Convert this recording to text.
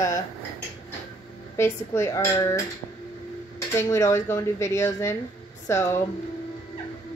Basically our thing we'd always go and do videos in. So.